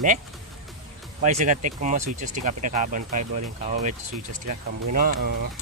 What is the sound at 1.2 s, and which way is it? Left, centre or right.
Speech, right.